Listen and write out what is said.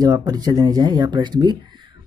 जब आप परीक्षा देने जाएं यह प्रश्न भी।